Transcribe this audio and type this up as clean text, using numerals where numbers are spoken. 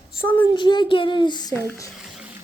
Sonuncuya gelirsek.